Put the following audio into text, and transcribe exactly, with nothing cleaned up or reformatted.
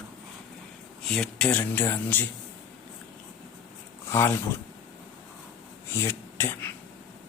எட்டு ரெண்டு அஞ்சு ஆல் போர்டு எட்டு.